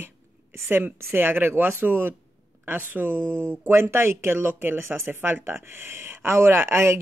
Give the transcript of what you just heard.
se agregó a su cuenta y qué es lo que les hace falta. Ahora,